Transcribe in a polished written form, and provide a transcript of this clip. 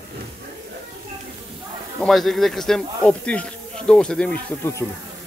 Nu mai zic decât suntem optiști și 200 de mii sătuțului.